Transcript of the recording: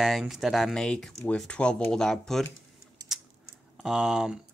Bank that I make with 12 volt output.